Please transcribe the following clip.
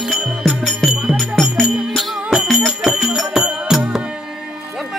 எப்ப?